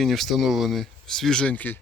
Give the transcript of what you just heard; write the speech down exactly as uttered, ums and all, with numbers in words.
Встановлений свіженький.